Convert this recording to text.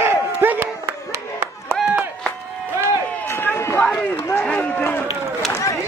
Pick it! Pick it! Plays, man!